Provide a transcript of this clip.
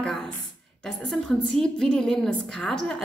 Gas. Das ist im Prinzip wie die Lemniskate.